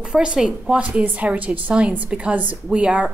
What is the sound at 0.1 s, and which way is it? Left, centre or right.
A woman's voice, centre.